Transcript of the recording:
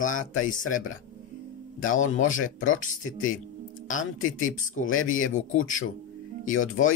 Zlata i srebra, da on može pročistiti antitipsku Levijevu kuću i odvojiti.